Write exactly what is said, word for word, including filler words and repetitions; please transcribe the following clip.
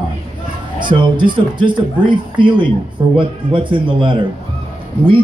So just a, just a brief feeling for what, what's in the letter. We